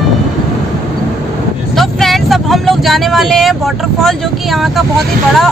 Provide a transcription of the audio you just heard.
तो फ्रेंड्स अब हम लोग जाने वाले हैं वाटरफॉल, जो कि यहाँ का बहुत ही बड़ा।